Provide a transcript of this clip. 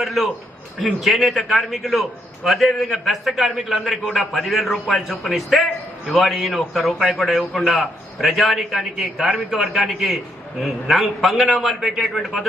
చేనేత కార్మికులు, అదేవిధంగా బెస్త కార్మికులందరికీ కూడా 10,000 రూపాయలు చొప్పున ఇస్తే ఇవాళ ఈయన ఒక్క రూపాయి కూడా ఇవ్వకుండా ప్రజానీకానికి, కార్మిక వర్గానికి పంగనామాలు పెట్టేటువంటి పద్ధతి.